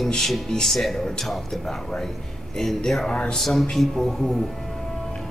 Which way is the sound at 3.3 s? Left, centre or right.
Centre.